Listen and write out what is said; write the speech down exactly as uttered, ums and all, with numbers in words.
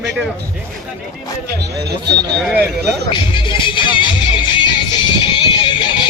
ఇరవై ఐదు వేల.